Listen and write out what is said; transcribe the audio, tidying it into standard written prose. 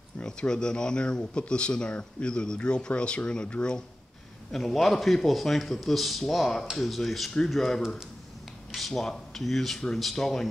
We're going to thread that on there. We'll put this in our either the drill press or in a drill. And a lot of people think that this slot is a screwdriver slot to use for installing.